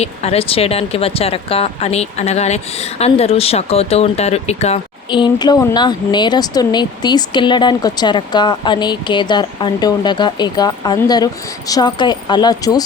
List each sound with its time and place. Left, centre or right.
0.0 s speech: left